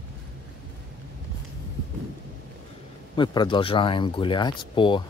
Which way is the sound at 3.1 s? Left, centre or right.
Centre.